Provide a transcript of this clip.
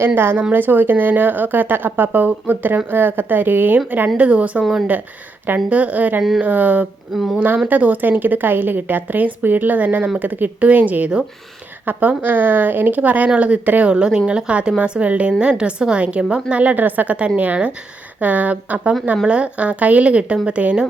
എന്താ നമ്മൾ ചോദിക്കുന്നതിന് ഒക്കെ അപ്പം ഉത്തരം ഒക്കെ തരികയും 2 ദിവസം കൊണ്ട് മൂന്നാമത്തെ ദിവസം എനിക്കിത് കയ്യിൽ കിട്ടി. അത്രയും സ്പീഡിൽ തന്നെ നമുക്കിത് കിട്ടുകയും ചെയ്തു. അപ്പം എനിക്ക് പറയാനുള്ളത് ഇത്രയേ ഉള്ളൂ. നിങ്ങൾ ഫാത്തിമാസ് വേൾഡിൽ നിന്ന് ഡ്രസ്സ് വാങ്ങിക്കുമ്പം നല്ല ഡ്രസ്സൊക്കെ തന്നെയാണ്. അപ്പം നമ്മൾ കയ്യിൽ കിട്ടുമ്പോഴത്തേനും.